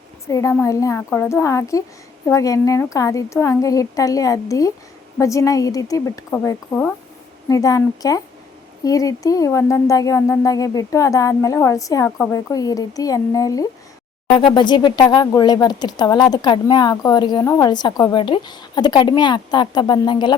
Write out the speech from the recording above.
Freedom ಆಯಿಲ್ನೇ ಹಾಕ್ಕೊಳ್ಳೋದು. ಹಾಕಿ ಇವಾಗ ಎಣ್ಣೆನೂ ಕಾದಿತ್ತು. ಹಾಗೆ ಹಿಟ್ಟಲ್ಲಿ ಅದ್ದಿ ಬಜ್ಜಿನ ಈ ರೀತಿ ಬಿಟ್ಕೋಬೇಕು ನಿಧಾನಕ್ಕೆ. ಈ ರೀತಿ ಒಂದೊಂದಾಗಿ ಒಂದೊಂದಾಗಿ ಬಿಟ್ಟು ಅದಾದಮೇಲೆ ಹೊಳಸಿ ಹಾಕ್ಕೋಬೇಕು ಈ ರೀತಿ ಎಣ್ಣೆಯಲ್ಲಿ. ಇವಾಗ ಬಜ್ಜಿ ಬಿಟ್ಟಾಗ ಗುಳ್ಳೆ ಬರ್ತಿರ್ತಾವಲ್ಲ, ಅದು ಕಡಿಮೆ ಆಗೋವರೆಗೂ ಹೊಳ್ಸಿ ಹಾಕೋಬೇಡ್ರಿ. ಅದು ಕಡಿಮೆ ಆಗ್ತಾ ಆಗ್ತಾ ಬಂದಂಗೆಲ್ಲ.